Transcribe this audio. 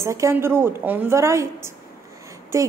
Second road on the right. Take.